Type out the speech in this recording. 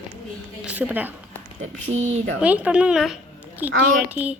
ซื้อไปแล้ว แต่พี่เดี๋ยว เฮ้ยแป๊บนึงนะ กี่ เอา นาที